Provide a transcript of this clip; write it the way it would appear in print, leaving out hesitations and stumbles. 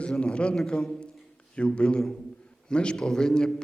З виноградника і вбили. Ми ж повинні.